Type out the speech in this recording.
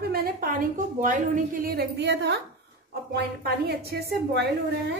मैंने पानी को बॉयल होने के लिए रख दिया था और पानी अच्छे से बॉयल हो रहा है।